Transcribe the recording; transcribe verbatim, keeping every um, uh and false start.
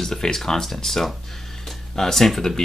Is the phase constant. So uh, same for the B.